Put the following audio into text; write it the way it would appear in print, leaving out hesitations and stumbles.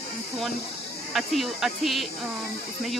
Phone अच्छी उसमें।